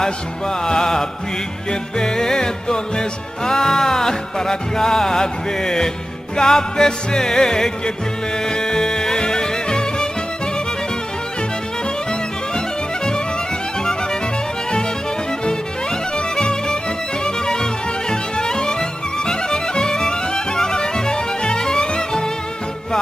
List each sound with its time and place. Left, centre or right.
0.0 s music: left
12.1 s music: left
16.2 s music: left